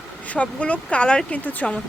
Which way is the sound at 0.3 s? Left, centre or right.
Left.